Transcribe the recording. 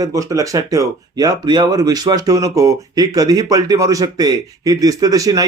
गोष्ट लक्षात ठेव, या प्रियावर विश्वास ठेवू नको. ही कधीही पलटी मारू शकते. ही दिसते तशी नाही.